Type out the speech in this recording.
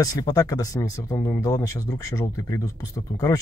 Слепота, когда снимется, потом думаю, да ладно, сейчас вдруг еще желтые придут в пустоту. Короче,